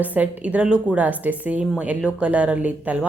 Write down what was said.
Set. ಇದರಲ್ಲೂ ಕೂಡ ಅಷ್ಟೇ, ಸೇಮ್ ಯೆಲ್ಲೋ ಕಲರಲ್ಲಿ ಇತ್ತಲ್ವ.